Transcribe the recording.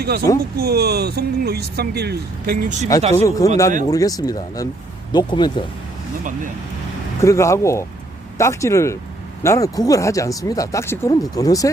성북구 성북로 23길 162 아니, 그건 난 모르겠습니다. 난 노코멘트. 네, 맞네요. 그러고 하고 딱지를 나는 구걸 하지 않습니다. 딱지 끊으면 끊으세요.